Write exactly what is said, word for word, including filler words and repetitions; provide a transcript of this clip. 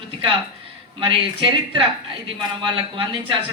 సాంస్కృతిక మరి చరిత్ర ఇది మనం వాళ్ళకు అందించాల్సిన.